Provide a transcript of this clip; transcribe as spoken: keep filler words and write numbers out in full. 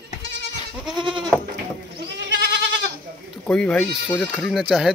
तो कोई भी भाई सोजत खरीदना चाहे।